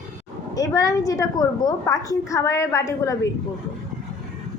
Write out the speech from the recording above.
এবার আমি যেটা করব, পাখির খাবারের বাটিগুলো বের করব।